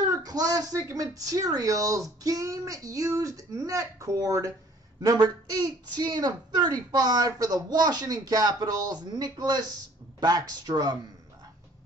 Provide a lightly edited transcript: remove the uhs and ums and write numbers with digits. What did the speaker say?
Classic Materials Game Used Net Cord, numbered 18 of 35 for the Washington Capitals, Nicklas Backstrom.